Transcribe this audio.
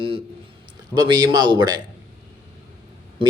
അപ്പോൾ മീമാവും ഇവിടെ.